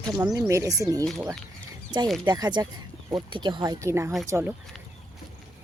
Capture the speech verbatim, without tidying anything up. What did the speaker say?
Mummy मेरे से नहीं होगा। যাই হোক, দেখা যাক ওর থেকে হয় কি না হয়, চলো।